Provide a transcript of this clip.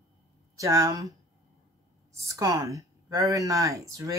Jam scone. Very nice.